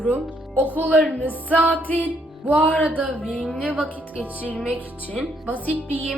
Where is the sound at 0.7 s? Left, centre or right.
Right.